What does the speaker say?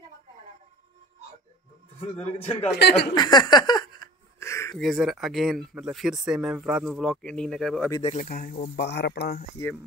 तो guys again मतलब फिर से मैं रात में व्लॉग एंडिंग नहीं कर, अभी देख लगा है वो बाहर अपना ये।